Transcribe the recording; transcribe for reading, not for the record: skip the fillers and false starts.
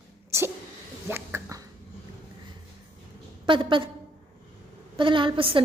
ఛీ, యక్. పద పద పద, లాల్ప.